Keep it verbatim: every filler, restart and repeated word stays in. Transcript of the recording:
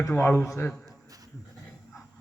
વાળું છે.